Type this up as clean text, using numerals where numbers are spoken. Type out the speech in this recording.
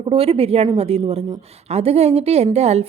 കൂടെ ഒരു ബിരിയാണി മതി എന്ന് പറഞ്ഞു. അത് കഴിഞ്ഞിട്ട് എന്റെ.